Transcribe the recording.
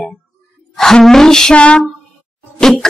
हमेशा एक।